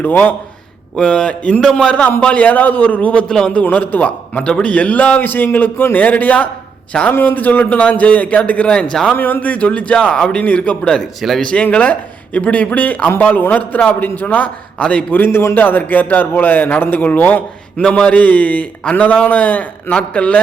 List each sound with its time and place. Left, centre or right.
0.0 s a man's voice: left
0.9 s speech: centre
3.2 s speech: centre
3.5 s a man's voice: left
4.4 s a man's voice: centre; by 5.8 s left
5.9 s a man's voice: left
7.1 s a man's voice: left
9.1 s a man's voice: left
15.1 s a man's voice: left
17.7 s speech: centre
18.1 s a man's voice: left